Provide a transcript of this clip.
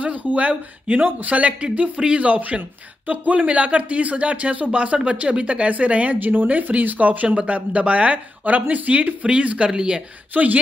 Who have selected the freeze option. तो कुल मिलाकर 30,662 बच्चे अभी तक ऐसे रहे हैं जिन्होंने फ्रीज का ऑप्शन दबाया है और अपनी सीट फ्रीज कर ली है। सो ये।